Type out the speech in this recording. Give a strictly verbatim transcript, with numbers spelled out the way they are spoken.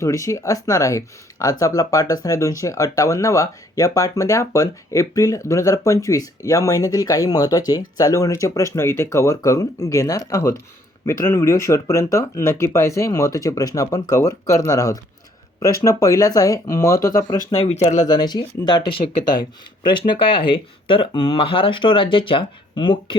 थोडीशी असणार आहे. आजचा आपला पाठ असणार आहे दोनशे अठ्ठावन्नावा. या पाठमध्ये आपण एप्रिल दोन हजार पंचवीस या महिन्यातील काही महत्त्वाचे चालू होण्याचे प्रश्न इथे कव्हर करून घेणार आहोत. मित्रांनो, व्हिडिओ शेवटपर्यंत नक्की पाहायचे, महत्त्वाचे प्रश्न आपण कव्हर करणार आहोत. प्रश्न पहिलाच आहे, महत्त्वाचा प्रश्न आहे, विचारला जाण्याची दाट शक्यता आहे. प्रश्न काय आहे तर महाराष्ट्र राज्याच्या मुख्य